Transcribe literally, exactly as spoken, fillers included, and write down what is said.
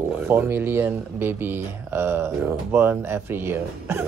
Four million baby uh, born every year.